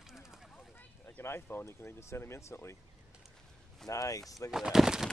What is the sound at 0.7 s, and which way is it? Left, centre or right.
Speech, left.